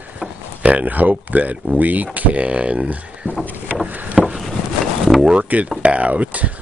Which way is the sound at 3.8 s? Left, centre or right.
Right.